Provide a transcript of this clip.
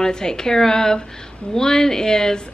To take care of. One is